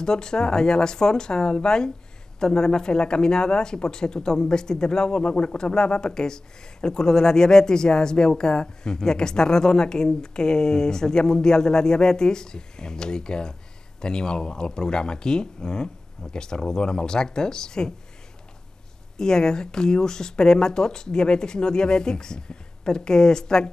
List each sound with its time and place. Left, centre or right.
0.0 s speech: centre
19.1 s speech: centre